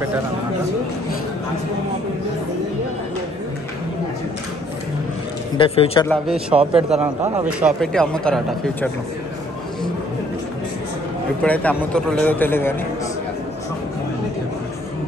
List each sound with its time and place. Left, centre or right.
5.6 s a man's voice: centre
6.0 s speech: centre
6.6 s a man's voice: centre
7.0 s speech: centre
11.4 s speech: centre